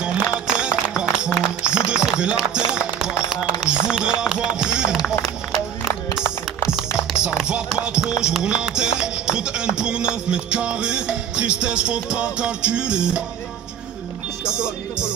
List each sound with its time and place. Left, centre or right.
0.0 s music: centre
3.6 s speech: centre
5.0 s run: centre
7.0 s speech: centre
14.4 s music: centre